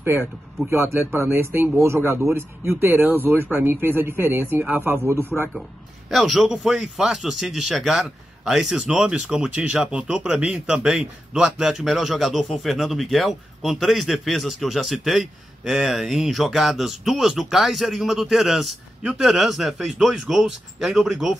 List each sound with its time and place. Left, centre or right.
0.0 s speech: right
0.7 s speech: right
4.6 s speech: right
4.9 s speech: right
6.0 s a man's voice: centre
6.5 s a man's voice: centre